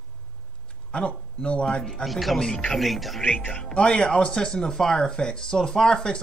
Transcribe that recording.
I don't know why. I think I was becoming greater. Oh yeah, I was testing the fire effects. So the fire effects